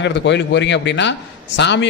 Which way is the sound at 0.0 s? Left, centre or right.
Left.